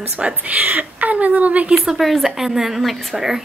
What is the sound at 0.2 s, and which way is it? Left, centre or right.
A woman's voice, right.